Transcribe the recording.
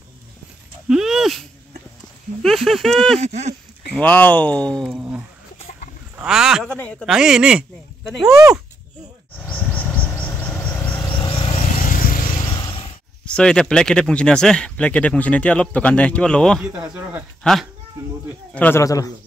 Wow. Rangi ni. Woo. So, etia Black Gate te punchi na ase. Black Gate te punchi na etia olop dukan te kiba lobo. Ha? Chalo, chalo, chalo.